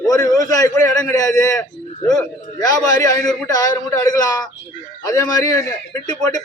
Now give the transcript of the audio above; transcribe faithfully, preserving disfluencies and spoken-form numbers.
ஒரு விவசாயி கூட இடம் கிடையாது. வியாபாரி ஐநூறு மூட்டை ஆயிரம் மூட்டை அடுக்கலாம். அதே மாதிரி பிட்டு போட்டு.